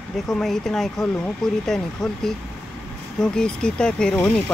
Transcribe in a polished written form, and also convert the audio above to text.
देखो मैं इतना ही खोलूँ, पूरी तह नहीं खोलती, क्योंकि इसकी तह फिर हो नहीं।